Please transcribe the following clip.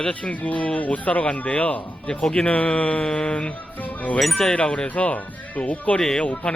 여자친구 옷 사러 간대요. 이제 거기는 웬짜이라고 그래서 그 옷걸이에요. 옷 파는.